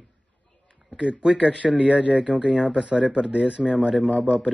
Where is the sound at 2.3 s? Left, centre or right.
Right.